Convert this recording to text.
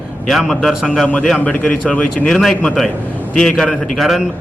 या मतदारसंघामध्ये आंबेडकरी चळवळीची निर्णायक मतं आहेत ती हे करण्यासाठी, कारण.